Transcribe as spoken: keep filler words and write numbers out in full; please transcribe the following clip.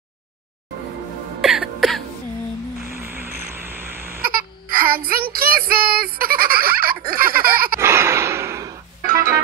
Hugs and kisses.